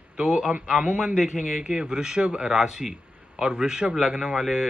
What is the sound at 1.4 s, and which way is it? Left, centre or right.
Speech, right.